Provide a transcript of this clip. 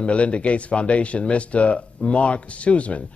Melinda Gates Foundation, Mr. Mark Suzman.